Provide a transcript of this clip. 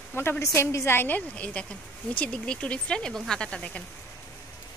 মোটামুটি সেম ডিজাইনের। এই দেখেন নিচের দিক দিয়ে একটু ডিফারেন্ট এবং হাতাটা দেখেন।